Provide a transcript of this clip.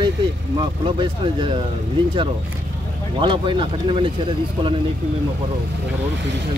అయితే మా కుల బహిష్కరణ విధించారో వాళ్ళపైన కఠినమైన చర్య తీసుకోవాలని మేము ఒక రోజు పిటిషన్.